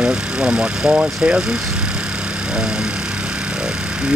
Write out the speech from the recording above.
One of my clients' houses.